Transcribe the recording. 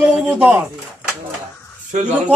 কবুতর।